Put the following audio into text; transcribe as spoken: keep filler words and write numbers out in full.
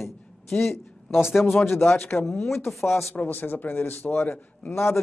Que nós temos uma didática muito fácil para vocês aprenderem história, nada.